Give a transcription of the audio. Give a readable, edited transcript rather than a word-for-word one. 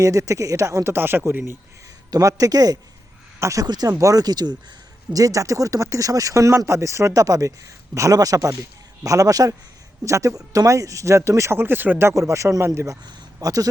মেয়েদের থেকে এটা অন্তত আশা করিনি। তোমার থেকে আশা করছিলাম বড় কিছু, যে যাতে করে তোমার থেকে সবাই সম্মান পাবে, শ্রদ্ধা পাবে, ভালোবাসা পাবে, ভালোবাসার যাতে তোমায় তুমি সকলকে শ্রদ্ধা করবা, সম্মান দেবা। অথচ।